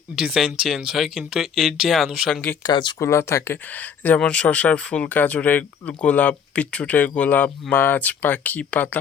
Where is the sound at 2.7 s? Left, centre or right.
Left.